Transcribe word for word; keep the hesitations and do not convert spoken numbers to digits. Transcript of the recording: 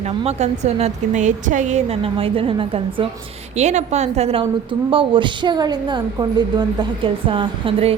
ನಮ್ಮ ಕನಸು ಅನ್ನೋದಕ್ಕಿಂತ ಹೆಚ್ಚಾಗಿ ನನ್ನ ಮೈದುನನ ಕನಸು. ಏನಪ್ಪ ಅಂತಂದರೆ, ಅವನು ತುಂಬ ವರ್ಷಗಳಿಂದ ಅಂದ್ಕೊಂಡಿದ್ದಂತಹ ಕೆಲಸ ಅಂದರೆ.